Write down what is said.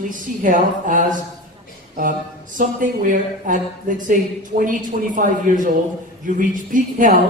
See health as something where at, let's say, 20, 25 years old, you reach peak health.